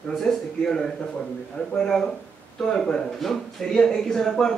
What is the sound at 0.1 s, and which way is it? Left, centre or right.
Speech, centre.